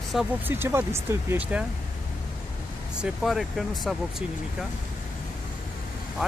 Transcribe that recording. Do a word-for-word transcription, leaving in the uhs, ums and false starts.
S-a vopsit ceva din stâlpii ăștia. Se pare că nu s-a vopsit nimica.